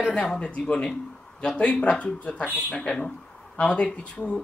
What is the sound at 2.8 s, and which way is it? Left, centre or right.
Speech, centre.